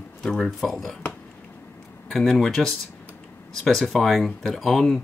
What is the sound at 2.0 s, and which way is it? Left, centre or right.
Speech, centre.